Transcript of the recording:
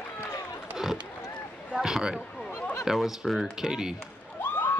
All right. That was for Katie.